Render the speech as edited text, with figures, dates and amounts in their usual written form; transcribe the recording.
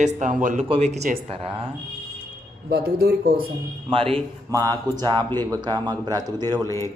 చేస్తాం? ఒళ్ళు కొవ్వెక్కి చేస్తారా? బతుకుదీరు కోసం. మరి మాకు జాబ్లు ఇవ్వక, మాకు బ్రతుకు తెరువు లేక.